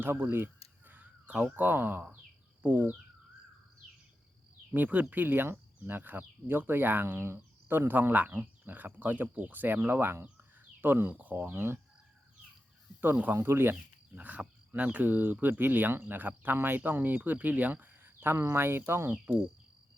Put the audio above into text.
ทบุรี เขาก็ ปลูก มีพืชพี่เลี้ยงนะครับ ยกตัวอย่างต้นทองหลางนะครับเขาจะปลูกแซมระหว่าง ต้นของทุเรียนนะครับ นั่นคือพืชพี่เลี้ยงนะครับทำไมต้องมีพืชพี่เลี้ยงทำไมต้องปลูก